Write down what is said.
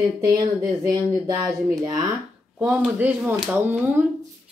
Centena, dezena, unidade, milhar. Como desmontar o número.